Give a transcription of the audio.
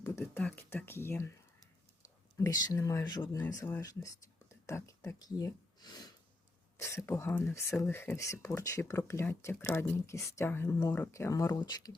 Буде так і так і є. Більше немає жодної залежності. Буде так і так і є. Все погане, все лихе, всі порчі, прокляття, крадніки, стяги, мороки, аморочки.